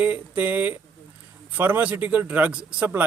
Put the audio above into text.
تے pharmaceutical drugs supply.